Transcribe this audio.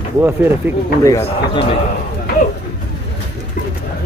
Boa feira, fica com Deus. Obrigado. Você também.